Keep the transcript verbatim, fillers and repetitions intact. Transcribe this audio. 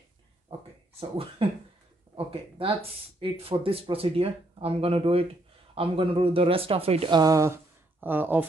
Okay, so okay, that's it for this procedure. I'm gonna do it. I'm gonna do the rest of it uh, uh, off.